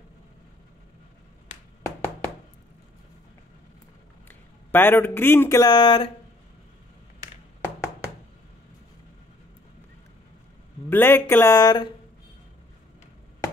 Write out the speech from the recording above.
Parrot green colour, black colour.